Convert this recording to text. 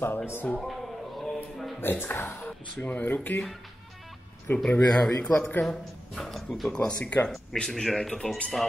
Závesu. Vecka. Tu si máme ruky. Tu prebieha výkladka a túto klasika. Myslím, že aj toto obstálo.